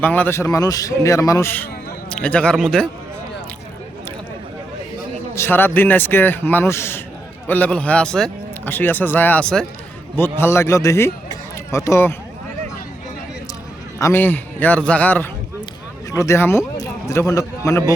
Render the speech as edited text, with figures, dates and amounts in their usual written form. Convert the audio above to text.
বাংলাদেশের মানুষ, ইন্ডিয়ার মানুষ এই জায়গার মধ্যে সারাদিন আজকে মানুষ অ্যাভেলেবল হয়ে আছে, আসি আছে, যায় আছে। বহুত ভাল লাগলো দেখি। হয়তো আমি ইয়ার জায়গার দেখামু জিরো পয়েন্টত মানে।